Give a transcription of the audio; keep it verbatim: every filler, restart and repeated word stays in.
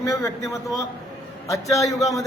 व्यक्तिमत्व आजच्या युगामध्ये.